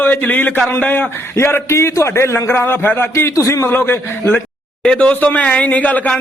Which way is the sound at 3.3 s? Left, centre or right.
Left.